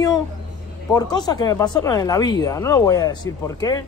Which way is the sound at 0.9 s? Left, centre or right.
Centre.